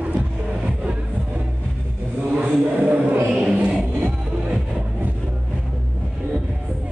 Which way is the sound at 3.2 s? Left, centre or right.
Centre.